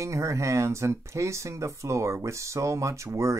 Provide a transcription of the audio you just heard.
Her hands and pacing the floor with so much worry.